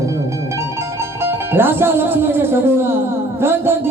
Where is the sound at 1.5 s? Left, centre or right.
Centre.